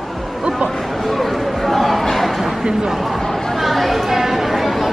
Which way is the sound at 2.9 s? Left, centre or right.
Centre.